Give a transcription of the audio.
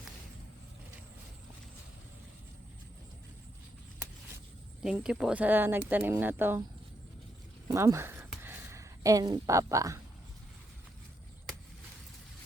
Thank you po sa nagtanim na to. Mama and Papa.